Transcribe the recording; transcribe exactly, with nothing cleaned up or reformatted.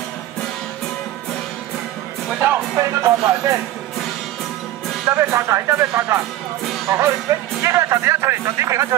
我走，变个传出来，变，这边传出来，这边传出来。哦好，你个从底下出来，从底边出。